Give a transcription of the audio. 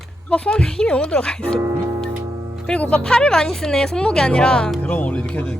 오빠 손에 힘이 너무 들어가 있어. 그리고 오빠 팔을 많이 쓰네. 손목이 아니라. 드럼 원래 이렇게 해야 되는.